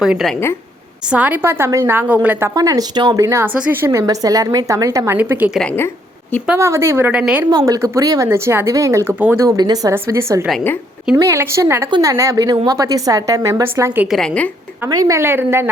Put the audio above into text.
போயிடுறாங்க. சாரிப்பா தமிழ், நாங்கள் உங்களை தப்பாக நினச்சிட்டோம் அப்படின்னு அசோசியேஷன் மெம்பர்ஸ் எல்லாருமே தமிழ்கிட்ட மன்னிப்பு கேட்குறாங்க. இப்போவாவது இவரோட நேர்மை உங்களுக்கு புரிய வந்துச்சு, அதுவே எங்களுக்கு போதும் அப்படின்னு சரஸ்வதி சொல்கிறாங்க. இனிமேல் எலெக்ஷன் நடக்கும் தானே அப்படின்னு உமாபதி சார்ட்ட மெம்பர்ஸ்லாம் கேட்குறாங்க. தமிழ் மேலே இருந்த